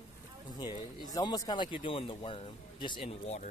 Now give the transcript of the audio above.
Yeah, it's almost kind of like you're doing the worm, just in water.